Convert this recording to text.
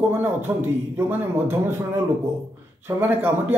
ଲୋକମାନେ ଅଛନ୍ତି, ଯେଉଁମାନେ ମଧ୍ୟମ ଶ୍ରେଣୀର ଲୋକ, ସେମାନେ କାମଟି।